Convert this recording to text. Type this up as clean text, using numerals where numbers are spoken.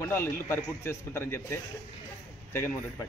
వాళ్ళు ఇల్లు పరిపూర్తి చేసుకుంటారని చెప్తే జగన్మోహన్ రెడ్డి.